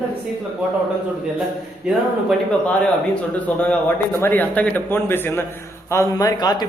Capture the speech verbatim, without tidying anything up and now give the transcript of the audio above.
விஷயத்துல கோட்டை ஓட்டம்னு சொல்லிட்டு தெரியல, ஏதாவது ஒண்ணு பண்ணிப்ப பாரு அப்படின்னு சொல்லிட்டு சொல்றாங்க. உடனே இந்த மாதிரி அத்தை கிட்ட போன் பேசியிருந்தேன், அந்த மாதிரி கார்த்தி.